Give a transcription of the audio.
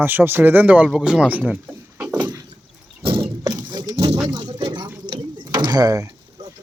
মাছ সব ছেড়ে দেন তো, অল্প কিছু মাছ নেন। হ্যাঁ।